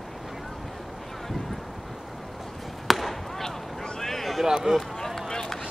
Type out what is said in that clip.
Get out, boy.